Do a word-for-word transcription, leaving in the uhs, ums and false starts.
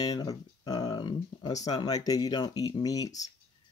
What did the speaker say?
or, um, or something like that. You don't eat meats.